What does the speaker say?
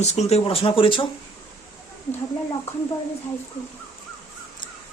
School থেকে পড়াশোনা করেছো? ধবলা লক্ষণ পরবেশ হাই স্কুল।